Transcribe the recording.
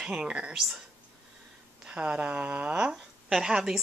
Hangers. Ta-da! That have these